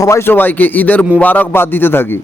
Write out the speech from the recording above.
সবাই সবাইকে ঈদের মুবারকবাদ দিতে থাকে।